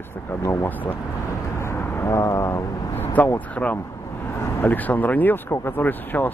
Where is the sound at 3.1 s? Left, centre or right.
Left.